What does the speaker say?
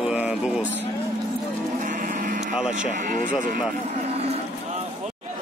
Буғуз. Алача 12 000 нарх.